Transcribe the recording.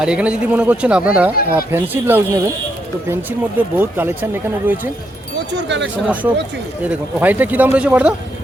আর এখানে যদি মনে করছেন আপনারা ফ্যান্সি ব্লাউজ নেবেন, তো ফ্যান্সির মধ্যে বহুত কালেকশন এখানে রয়েছে। প্রচুর কালেকশন। সমস্ত এই দেখুন, হোয়াইটটা কী দাম রয়েছে বড়দা?